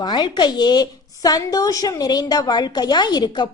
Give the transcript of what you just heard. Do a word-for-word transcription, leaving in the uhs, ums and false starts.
வாழ்க்கையே சந்தோஷம் நிறைந்த வாழ்க்கையா இருக்க.